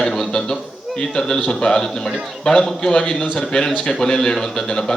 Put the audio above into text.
ಆಗಿರುವಂಥದ್ದು. ಈ ಥರದಲ್ಲಿ ಸ್ವಲ್ಪ ಆಲೋಚನೆ ಮಾಡಿ. ಬಹಳ ಮುಖ್ಯವಾಗಿ ಇನ್ನೊಂದ್ಸರಿ ಪೇರೆಂಟ್ಸ್ಗೆ ಕೊನೆಯಲ್ಲಿ ಹೇಳುವಂಥದ್ದು ಏನಪ್ಪ.